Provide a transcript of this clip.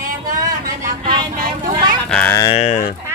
À.